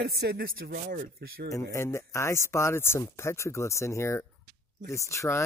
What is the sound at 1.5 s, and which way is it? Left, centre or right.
Speech, left.